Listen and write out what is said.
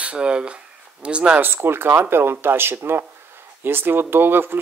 Не знаю, сколько ампер он тащит, но если вот долго включать,